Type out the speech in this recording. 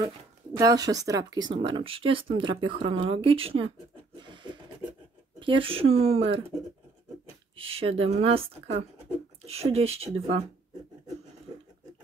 Dalsze zdrapki z numerem 30, drapię chronologicznie. Pierwszy numer, 17, 32.